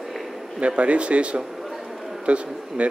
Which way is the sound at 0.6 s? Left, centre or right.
Right.